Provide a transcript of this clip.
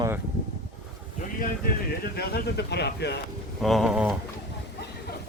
여기가 이제 예전 내가 살던 데 바로 앞이야. 어.